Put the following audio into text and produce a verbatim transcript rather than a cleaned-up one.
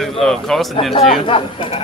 Uh, Carlson M G.